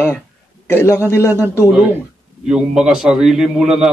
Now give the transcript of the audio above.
Kailangan nila ng tulong. Yung mga sarili muna na.